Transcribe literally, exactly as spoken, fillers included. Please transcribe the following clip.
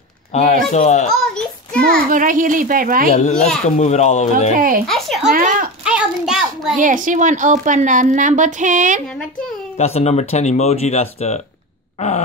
All right, so uh, All these stuff. Move right here, little bit, right? Yeah, let's Yeah. go move it all over there. Okay. I should open. Now- I opened that one. Yeah, she want open uh, number ten. Number ten. That's the number ten emoji. That's the.